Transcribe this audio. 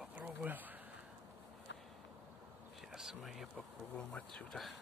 Попробуем. Сейчас мы ее попробуем отсюда.